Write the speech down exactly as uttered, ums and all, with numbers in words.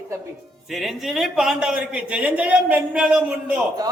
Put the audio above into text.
தம்பி. சிரஞ்சீவி பாண்டவருக்கு ஜெயம் ஜெயம் மென்மேலும் உண்டு.